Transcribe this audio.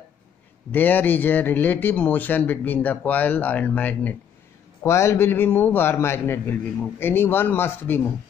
There is a relative motion between the coil and magnet. Coil will be moved or magnet will be moved. Any one must be moved.